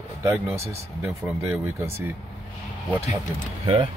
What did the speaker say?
diagnosis, and then from there we can see what happened. Huh?